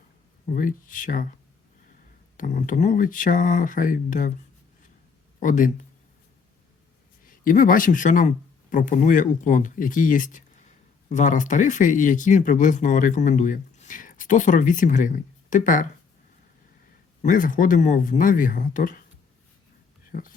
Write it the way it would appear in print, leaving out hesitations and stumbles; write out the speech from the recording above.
Вича. Там Антоновича, хай буде 1. І ми бачимо, що нам пропонує Уклон, які є зараз тарифи і які він приблизно рекомендує. 148 гривень. Тепер ми заходимо в навігатор. Щас.